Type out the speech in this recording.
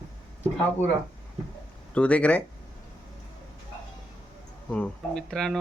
खा पुरा. तू देख रे. मित्रांनो.